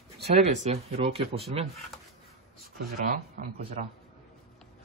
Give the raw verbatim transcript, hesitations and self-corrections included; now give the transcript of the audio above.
차이가 있어요. 이렇게 보시면 수컷이랑 암컷이랑.